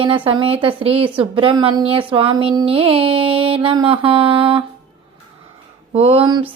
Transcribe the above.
సమేత శ్రీ సుబ్రహ్మణ్య స్వామిన్యే నమః. ఓం.